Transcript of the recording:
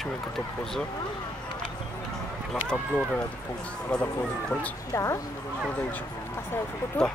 Și mie câte o poză la tablourile alea de punct, ăla de acolo din colț. Da. Ăla de aici. Asta ai făcut tu? Da.